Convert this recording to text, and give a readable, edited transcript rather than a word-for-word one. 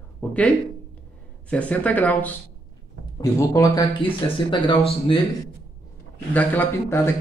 Ok? 60 graus. Eu vou colocar aqui 60 graus nele e dar aquela pintada aqui.